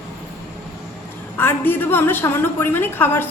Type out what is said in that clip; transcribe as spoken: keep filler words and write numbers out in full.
আর দিয়ে দেবো আমরা সামান্য পরিমাণে খাবার।